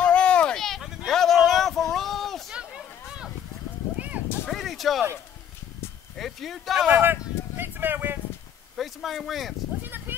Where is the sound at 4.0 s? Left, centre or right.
Right.